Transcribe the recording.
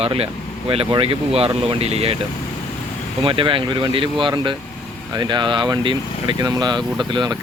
പോകാറില്ല, വല്ലപ്പോഴേക്ക് പോകാറുള്ളൂ വണ്ടിയിലേക്കായിട്ട്. അപ്പോൾ മറ്റേ ബാംഗ്ലൂർ വണ്ടിയിൽ പോകാറുണ്ട്. അതിന്റെ ആ വണ്ടിയും ഇടയ്ക്ക് നമ്മൾ ആ കൂട്ടത്തിൽ.